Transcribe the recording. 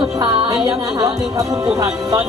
สุดท้าย เน้นย้ำอีกรอบหนึงครับคุณครูผักตอน